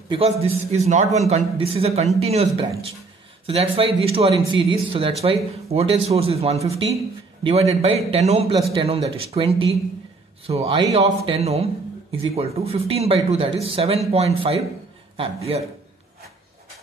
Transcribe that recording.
Because this is not one, this is a continuous branch. So that's why these two are in series. So that's why voltage source is 150 divided by 10 ohm plus 10 ohm, that is 20. So I of 10 ohm is equal to 15 by 2, that is 7.5 ampere.